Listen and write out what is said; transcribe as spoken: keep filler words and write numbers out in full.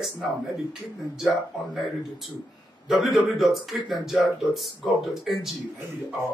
Now, na be Click Naija Online Radio two. w w w dot click naija dot gov dot n g na be our.